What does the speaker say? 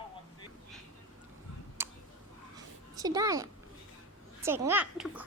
ใช้ได้อะ เจ๋งอะทุกคน